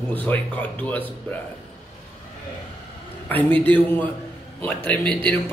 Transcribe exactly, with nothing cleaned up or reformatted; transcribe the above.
Um zóio com duas braças. Aí me deu uma, uma tremedeira.